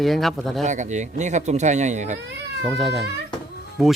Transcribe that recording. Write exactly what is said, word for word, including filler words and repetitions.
เองครับตอนนี้ ชายกันเองนี่ครับสมชายใหญ่ครับ สมชายใหญ่ บู